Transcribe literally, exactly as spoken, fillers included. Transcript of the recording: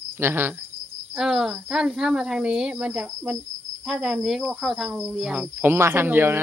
นะฮะ เออ ถ้าถ้ามาทางนี้มันจะมันถ้าทางนี้ก็เข้าทางโรงเรียน ครับผมมาทางเดียวนะ